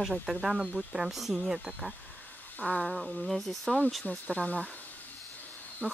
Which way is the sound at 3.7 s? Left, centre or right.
Centre.